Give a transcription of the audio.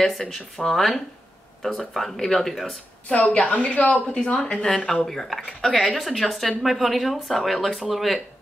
This and chiffon. Those look fun. Maybe I'll do those. So yeah, I'm gonna go put these on and then I will be right back. Okay, I just adjusted my ponytail so that way it looks a little bit